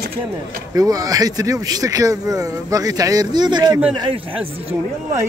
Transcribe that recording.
ايوا حيت اليوم شفتك باغي تعايرني ولا كيفاش؟ لا ما نعايرش الحاج الزيتوني، الله.